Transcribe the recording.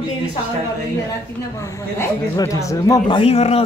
ल ठिक छ, म भ्लगिङ गर्न।